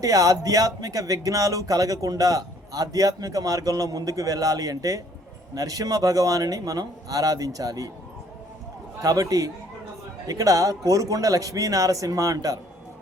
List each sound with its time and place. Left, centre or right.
0.0 s speech: right
9.0 s speech: right